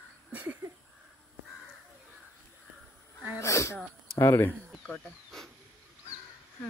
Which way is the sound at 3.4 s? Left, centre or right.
Left.